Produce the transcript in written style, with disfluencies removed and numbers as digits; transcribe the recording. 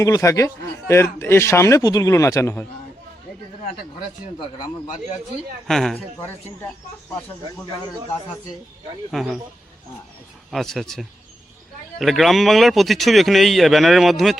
গুলো থাকে, এর সামনে পুতুলগুলো নাচানো হয়। এটা ধরুন একটা ঘরের চিহ্ন দরকার, আমার বাড়িতে আছি। হ্যাঁ হ্যাঁ। সেই ঘরের চিহ্নটা পাশে ফুল বাগানের গাছ আছে। হ্যাঁ হ্যাঁ, আচ্ছা আচ্ছা, এটা গ্রাম বাংলার প্রতিচ্ছবি এখানে এই ব্যানারের মাধ্যমে।